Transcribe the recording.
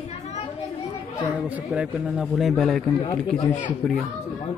Channel को subscribe करना ना भूलें, बेल आइकन पर क्लिक कीजिए। शुक्रिया।